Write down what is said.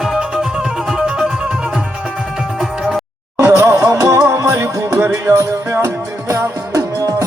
મારી ઘુઘરિયા.